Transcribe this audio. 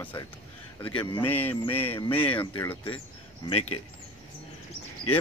ಆಯಿತು. ಅದಕ್ಕೆ ಮೇ ಮೇ ಮೇ ಅಂತ ಹೇಳುತ್ತೆ ಮೇಕೆ.